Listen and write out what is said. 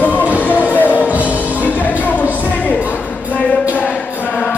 Come on, let's go. DJ Cooper, sing it. I can play the background.